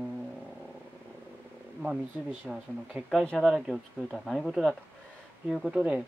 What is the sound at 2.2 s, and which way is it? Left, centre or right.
Speech, right.